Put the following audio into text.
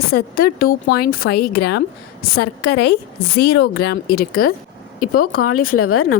சத்து 2.5 கிராம், சர்க்கரை 0 கிராம் இருக்குது. இப்போது காலிஃப்ளவர்.